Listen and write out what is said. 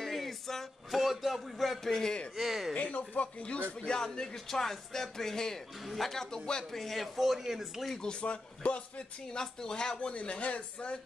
Mean, son? 4 dub, we reppin' here. Yeah. Ain't no fucking use for y'all niggas trying to step in here. I got the weapon here, 40 and it's legal, son. Bust 15, I still have one in the head, son.